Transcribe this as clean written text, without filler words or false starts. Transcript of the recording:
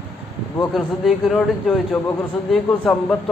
അബൂബക്കർ സിദ്ദീഖിനോട് ചോദിച്ചു. അബൂബക്കർ സിദ്ദീഖും സമ്പത്ത്